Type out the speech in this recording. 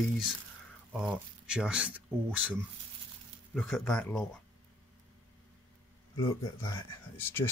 These are just awesome. Look at that lot. Look at that. It's just